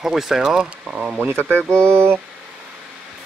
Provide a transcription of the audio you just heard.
하고 있어요. 모니터 떼고.